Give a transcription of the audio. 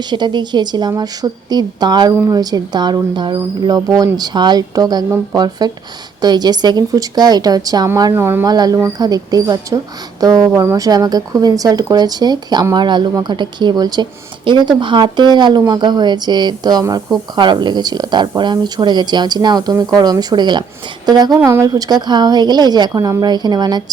সেটা দিয়ে খেয়েছিলাম আর সত্যি দারুণ হয়েছে, দারুণ দারুণ, লবণ ঝাল টক একদম পারফেক্ট। তো এই যে সেকেন্ড ফুচকা, এটা হচ্ছে আমার নর্মাল আলু মাখা, দেখতেই পাচ্ছ। তো বরমশাই আমাকে খুব ইনসাল্ট করেছে, আমার আলু মাখাটা খেয়ে বলছে এটা তো ভাতের আলু মাখা হয়েছে। তো আমার খুব খারাপ লেগেছিলো। তারপরে আমি সরে গেছি, আমি বলছি নাও তুমি করো, আমি সরে গেলাম। তো দেখো নর্মাল ফুচকা খাওয়া হয়ে গেলে এই যে এখন আমরা এখানে বানাচ্ছি।